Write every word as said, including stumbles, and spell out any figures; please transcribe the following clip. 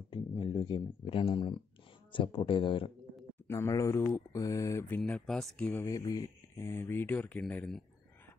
Mallu game ഇവരാണ് നമ്മൾ support ചെയ്തവർ. നമ്മളൊരു winner pass give away video ഇറക്കിയിട്ടുണ്ടായിരുന്നു.